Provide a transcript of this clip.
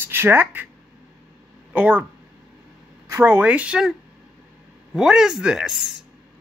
Czech? Or Croatian? What is this?